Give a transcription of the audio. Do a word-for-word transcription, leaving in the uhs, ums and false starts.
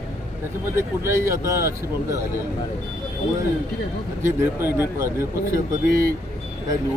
त्याच्यामध्ये कुठलाही आता आक्षेप आमचा राहिलेला नाही. त्यामुळे जे निरप निरप निरपक्षपणे त्या निवड.